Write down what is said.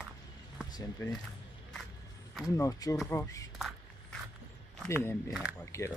Siempre unos churros vienen bien a cualquier hora.